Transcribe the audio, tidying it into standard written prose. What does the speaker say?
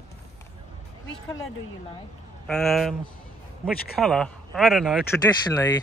Which color do you like? Which colour? I don't know. Traditionally,